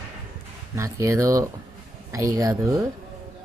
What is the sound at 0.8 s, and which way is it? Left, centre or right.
Speech, centre.